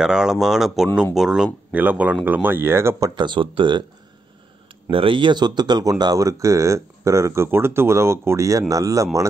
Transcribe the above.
ஏராளமான பொன்னும் பொருளும் நிலபுலன்களுமா ஏகப்பட்ட சொத்து. நிறைய சொத்துக்கள் கொண்ட அவருக்கு பிறருக்கு கொடுத்து உதவக்கூடிய நல்ல மன.